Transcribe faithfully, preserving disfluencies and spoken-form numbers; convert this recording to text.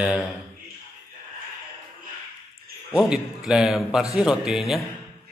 Ya. Oh, dilempar sih rotinya.